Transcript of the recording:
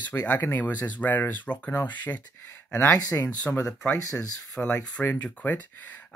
Sweet Agony was as rare as rocking horse shit. And I seen some of the prices for like 300 quid.